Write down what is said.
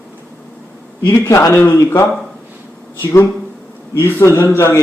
이렇게 안 해놓으니까 지금 일선 현장에.